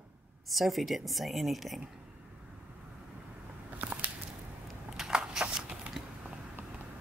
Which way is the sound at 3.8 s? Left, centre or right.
Right.